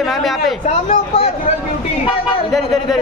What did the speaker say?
Ma'am यहाँ पे सामने ऊपर इधर इधर इधर।